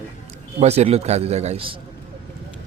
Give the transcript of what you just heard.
બસ એટલું જ ખાધું છે ગાઈસ.